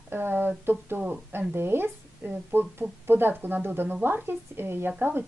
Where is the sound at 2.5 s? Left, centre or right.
Right.